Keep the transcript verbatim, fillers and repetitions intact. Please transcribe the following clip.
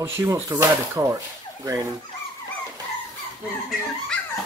Oh, she wants to ride the cart, Granny. Mm-hmm.